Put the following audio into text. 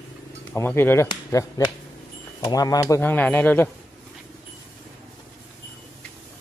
ออกมาพี่เร็วๆ เร็วเร็ว ออกมา มาเบิ่งข้างหน้าแน่เร็วๆ